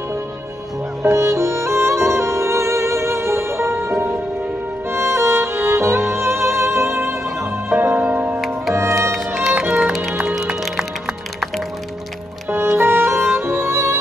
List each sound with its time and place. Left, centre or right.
1.1 s music: right
4.9 s music: right
8.0 s music: right
8.7 s music: right
9.1 s violin: centre
9.5 s music: right
10.3 s music: centre
12.7 s music: right